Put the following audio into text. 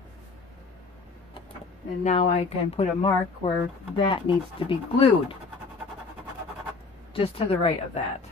And now I can put a mark where that needs to be glued, just to the right of that.